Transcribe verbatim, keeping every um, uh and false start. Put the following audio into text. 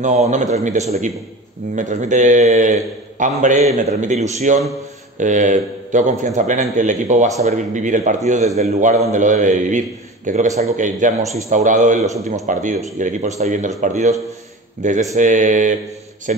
No, no me transmite eso el equipo. Me transmite hambre, me transmite ilusión. Eh, tengo confianza plena en que el equipo va a saber vivir el partido desde el lugar donde lo debe vivir, que creo que es algo que ya hemos instaurado en los últimos partidos y el equipo está viviendo los partidos desde ese